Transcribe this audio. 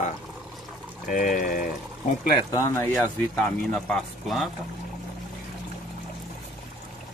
Completando aí as vitaminas para as plantas.